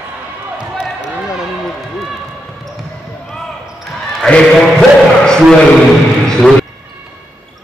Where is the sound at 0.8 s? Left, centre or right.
Centre.